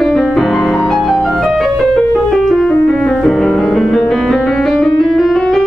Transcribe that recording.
(no speech)